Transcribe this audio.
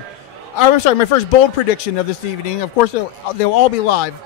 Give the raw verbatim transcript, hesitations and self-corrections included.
I'm sorry, my first bold prediction of this evening. Of course, they'll, they'll all be live.